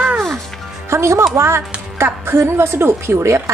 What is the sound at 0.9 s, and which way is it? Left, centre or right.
Speech, right.